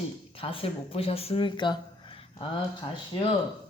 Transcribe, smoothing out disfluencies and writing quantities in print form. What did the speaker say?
갓을 못 보셨습니까? 아, 갓이요?